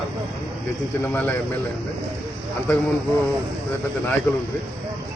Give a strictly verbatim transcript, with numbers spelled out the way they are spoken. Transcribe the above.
గెలిచిన చిన్నమల్ల ఎమ్మెల్యే ఉండే. అంతకు మునుపు పెద్ద పెద్ద నాయకులు ఉండ్రి.